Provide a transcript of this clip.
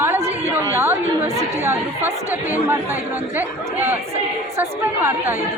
ಕಾಳಜಿ ಇರೋ ಯಾವ ಯೂನಿವರ್ಸಿಟಿ ಆದರೂ ಫಸ್ಟ್ ಸ್ಟೆಪ್ ಏನು ಮಾಡ್ತಾಯಿದ್ರು ಅಂದರೆ ಸಸ್ಪೆಂಡ್ ಮಾಡ್ತಾಯಿದ್ರು.